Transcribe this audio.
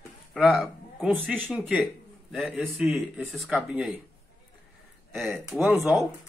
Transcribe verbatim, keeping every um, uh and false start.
Pra, consiste em quê? Né? Esse, esses cabinhos aí. É o anzol.